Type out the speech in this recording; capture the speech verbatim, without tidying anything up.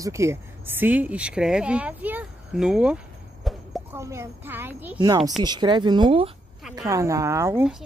O quê? Se inscreve no... Comentários. Não, se inscreve no canal. Canal.